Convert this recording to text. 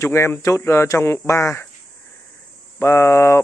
Chúng em chốt trong 3.